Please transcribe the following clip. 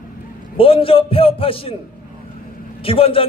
먼저 폐업하신 기관장.